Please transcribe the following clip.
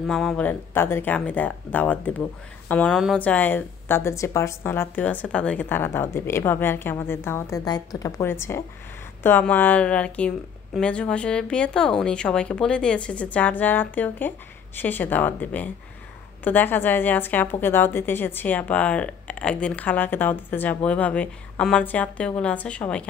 মামা বলেন, তাদেরকে আমি দাওয়াত দেব। আমার অন্য যায় তাদের যে পার্সোনাল আত্মীয় আছে তাদেরকে তারা দাওয়াত দেবে। এভাবে আর কি আমাদের দাওয়াতের দায়িত্বটা পড়েছে। তো আমার আর কি মেজো ভাসুরের বিয়ে, তো উনি সবাইকে বলে দিয়েছে যে যার যার আত্মীয়কে শেষে দাওয়াত দেবে। তো দেখা যায় যে আজকে আপুকে দাওয়াত দিতে এসেছি, আবার একদিন খালাকে দাওয়াত দিতে যাবো। এভাবে আমার যে আত্মীয়গুলো আছে সবাইকে।